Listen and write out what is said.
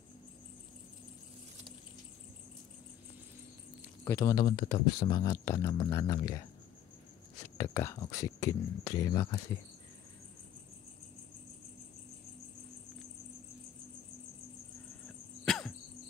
Oke teman-teman, tetap semangat tanam menanam ya. Sedekah oksigen. Terima kasih.